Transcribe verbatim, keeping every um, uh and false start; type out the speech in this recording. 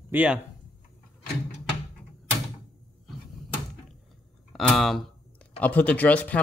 But yeah. Um, I'll put the dress panel.